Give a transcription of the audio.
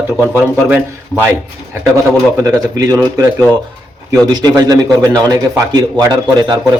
Confirm করবেন। ভাই একটা কথা বলবো আপনাদের কাছে, প্লিজ অনুরোধ করে কেউ কেউ দুষ্টামি ফাজলামি করবেন না। অনেকে পাখির অর্ডার করে তারপরে।